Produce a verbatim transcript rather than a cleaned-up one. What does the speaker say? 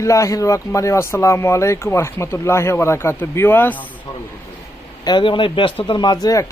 রহমান। আসসালামু আলাইকুম রহমতুল্লাহ বারাকাত। ভিউয়ার্স, এদের অনেক ব্যস্ততার মাঝে একটা।